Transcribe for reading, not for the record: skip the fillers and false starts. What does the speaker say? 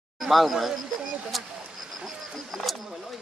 បើមែន។